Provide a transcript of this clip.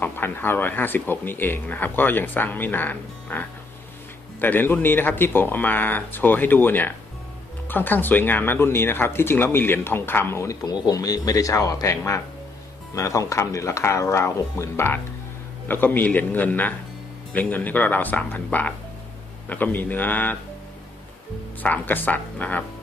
2556 นี้เองนะครับก็ยังสร้างไม่นานนะ แต่เหรียญรุ่นนี้นะครับที่ผมเอามาโชว์ให้ดูเนี่ย ค่อนข้างสวยงามนะรุ่นนี้นะครับที่จริงแล้วมีเหรียญทองคำโอ้นี่ผมก็คงไม่ได้เช่าอ่ะแพงมาก นะทองคำเนี่ยราคาราว 60,000 บาท แล้วก็มีเหรียญเงินนะเหรียญเงินนี่ก็ราว 3,000 บาท แล้วก็มีเนื้อ สามกษัตริย์นะครับ